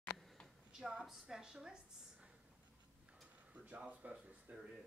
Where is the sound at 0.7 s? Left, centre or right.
Centre.